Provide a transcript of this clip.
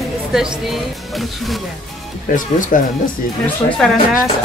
دوست داشتی؟ حالا چی بگم؟ پرسپولیس برنده است دیگه. پرسپولیس برنده است.